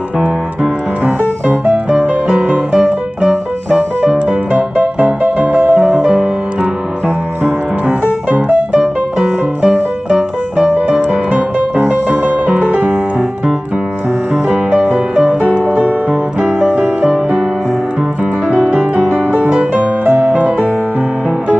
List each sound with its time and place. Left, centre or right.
2.2 s music: right
4.3 s music: right
8.3 s music: right
8.7 s music: centre
10.9 s music: right
14.7 s music: right
18.8 s music: right